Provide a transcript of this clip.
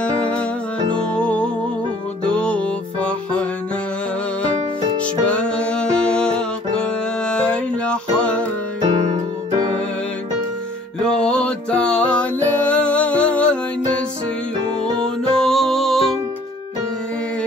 ܕܦܚܢܢ، ܫܒܩܝ ܠܚܝܘܒܝܢ، ܠܐ ܬܥܠܝ ܢܣܝܘܢܐ،